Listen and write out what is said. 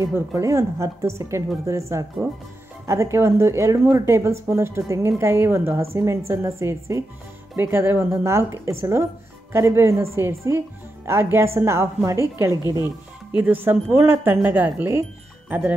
ಹುರ್ಕೊಳ್ಳಿ. ಒಂದು 10 ಸೆಕೆಂಡ್ ಹುರಿದ್ರೆ ಸಾಕು. ಅದಕ್ಕೆ ಒಂದು 2-3 ಟೇಬಲ್ ಸ್ಪೂನಷ್ಟು ತೆಂಗಿನಕಾಯಿ, ಒಂದು ಹಸಿಮೆಣಸನ್ನು ಸೇರಿಸಿ, ಬೇಕಾದರೆ ಒಂದು 4 ಎಸಳು ಕರಿಬೇವನ್ನು ಸೇರಿಸಿ ಆ ಗ್ಯಾಸನ್ನು ಆಫ್ ಮಾಡಿ ಕೆಳಗಿಡಿ. ಇದು ಸಂಪೂರ್ಣ ತಣ್ಣಗಾಗಲಿ. ಅದರ